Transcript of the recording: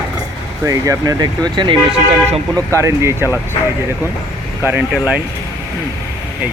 তো এই যে আপনারা দেখতে পাচ্ছেন, এই মেশিনটা আমি সম্পূর্ণ কারেন্ট দিয়ে চালাচ্ছি। এই যে দেখুন কারেন্টের লাইন। এই।